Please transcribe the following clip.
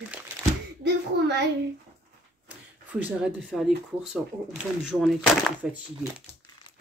De fromage. Faut que j'arrête de faire des courses en fin de journée quand je suis fatiguée.